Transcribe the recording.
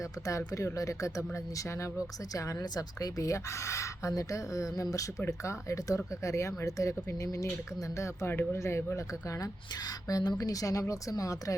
അപ്പോൾ താല്പര്യമുള്ളവരൊക്കെ നമ്മുടെ Nishana vlogs channel subscribe ചെയ്യുക. എന്നിട്ട് മെമ്പർഷിപ്പ് എടുക്കുക. എടുത്തവർക്കൊക്കെ അറിയാം, എടുത്തവരൊക്കെ പിന്നെയും പിന്നെയും എടുക്കുന്നുണ്ട്. അപ്പോൾ അടിപൊളി ലൈവുകളൊക്കെ കാണാം. നമുക്ക് നിഷാന വ്ളോഗ്സ് മാത്രമല്ല.